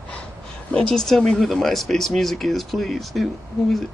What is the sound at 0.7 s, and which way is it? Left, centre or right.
Speech, centre.